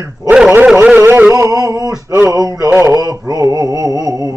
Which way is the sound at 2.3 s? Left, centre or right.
Right.